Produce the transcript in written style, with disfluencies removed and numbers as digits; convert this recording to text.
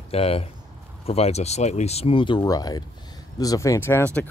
Provides a slightly smoother ride. This is a fantastic